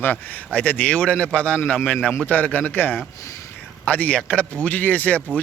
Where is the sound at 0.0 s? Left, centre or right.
Left.